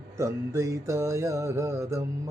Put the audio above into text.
தந்தை தாயாகாதம்மா.